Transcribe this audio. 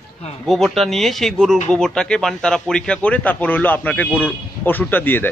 হ্যাঁ। গোবরটা নিয়ে সেই গরুর গোবরটাকে মানে তারা পরীক্ষা করে তারপর হলো আপনাকে গরুর ওষুধটা দিয়ে দেয়।